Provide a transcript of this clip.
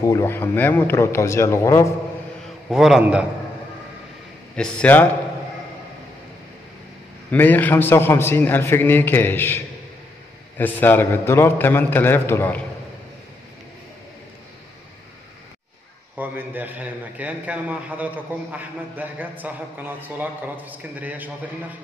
بول وحمام وطرق توزيع الغرف وفرندا. السعر 155,000 جنيه كاش. السعر بالدولار 8000 دولار. ومن داخل المكان كان مع حضراتكم أحمد بهجت صاحب قناة سوق العقارات في اسكندرية شاطئ النخل.